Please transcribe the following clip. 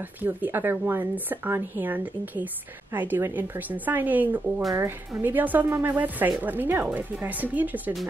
A few of the other ones on hand in case I do an in-person signing, or maybe I'll sell them on my website. Let me know if you guys would be interested in